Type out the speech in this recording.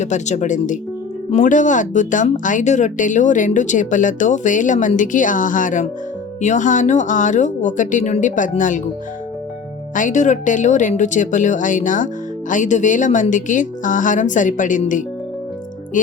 బయలుపరచబడింది. మూడవ అద్భుతం 5 రొట్టెలు 2 చేపలతో వేల మందికి ఆహారం. యోహాను 6:1-14. 5 రొట్టెలు 2 చేపలు అయినా 5,000 మందికి ఆహారం సరిపడింది.